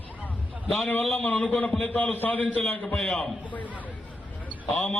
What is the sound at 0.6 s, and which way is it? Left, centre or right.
Speech, centre.